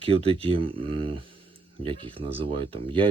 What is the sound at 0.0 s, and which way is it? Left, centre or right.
A man's voice, centre.